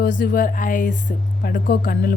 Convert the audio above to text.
Close your eyes. పడుకో, కన్నులు.